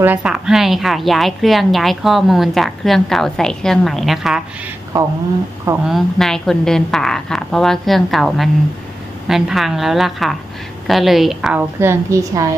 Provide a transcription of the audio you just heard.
รศัพท์ให้ค่ะ ย้ายเครื่องย้ายข้อมูลจากเครื่องเก่าใส่เครื่องใหม่นะคะ ของนายคนเดินป่าค่ะ เพราะว่าเครื่องเก่ามันพังแล้วล่ะค่ะ ก็เลยเอาเครื่องที่ใช้